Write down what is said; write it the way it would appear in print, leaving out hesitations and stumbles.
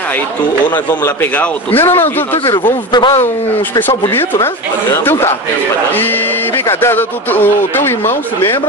Aí tu, ou nós vamos lá pegar ou tu... Não, tranquilo, vamos preparar um especial bonito, né? Então tá. E vem cá, o teu irmão se lembra?